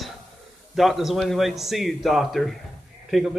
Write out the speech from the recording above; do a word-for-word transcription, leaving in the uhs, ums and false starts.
Doctor's waiting to see you, doctor. Pick up.